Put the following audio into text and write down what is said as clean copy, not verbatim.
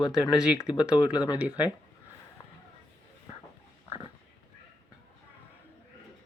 બતાવે, નજીકથી બતાવો એટલે તમને દેખાય.